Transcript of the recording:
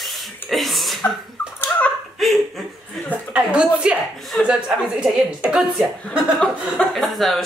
Aguzia. Das hört sich an wie so italienisch. Aguzia. Es ist aber